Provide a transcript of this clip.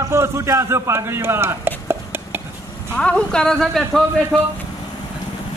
કાકો છૂટ્યા છે પાઘડી વાળા. આ શું કરે છે બેઠો બેઠો?